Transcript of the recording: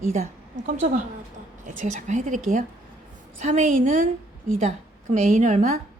2다. 깜짝아. 네, 제가 잠깐 해드릴게요. 3a는 2다. 그럼 a는 얼마?